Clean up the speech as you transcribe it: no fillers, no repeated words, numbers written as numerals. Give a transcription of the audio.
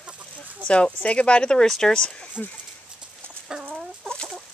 So say goodbye to the roosters.